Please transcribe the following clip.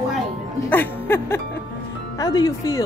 How do you feel?